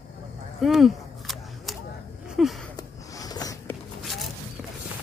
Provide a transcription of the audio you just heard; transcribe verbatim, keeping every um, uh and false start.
Hmm.